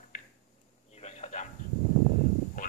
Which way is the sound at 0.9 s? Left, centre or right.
Left.